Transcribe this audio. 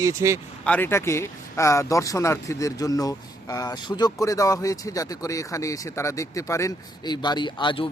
দিয়েছে। আর এটাকে দর্শনার্থীদের জন্য সুযোগ করে দেওয়া হয়েছে, যাতে করে এখানে এসে তারা দেখতে পারেন এই বাড়ি আজও।